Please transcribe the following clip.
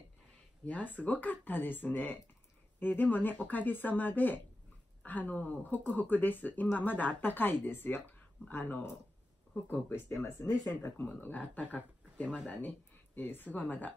いや、すごかったですね。でもね、おかげさまで、ホクホクです。今まだあったかいですよ。ホクホクしてますね。洗濯物があったかくてまだね、すごいまだ。